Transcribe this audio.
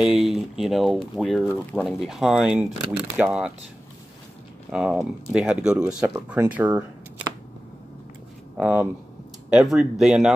You know, we're running behind. We've got, they had to go to a separate printer. They announced.